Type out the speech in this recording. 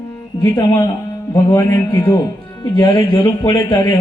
ગીતામાં ભગવાને એમ કીધું કે જ્યારે જરૂર પડે ત્યારે.